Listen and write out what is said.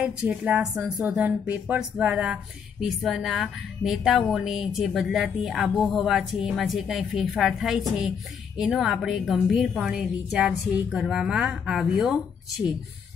જેટલા સંશોધન પેપર્સ દ્વારા વિશ્વના નેતાઓને જે બદલાતી આબોહવા છે, એમાં જે કાંઈ ફેરફાર થાય છે, એનો આપણે ગંભીરપણે વિચાર છે એ કરવામાં આવ્યો છે.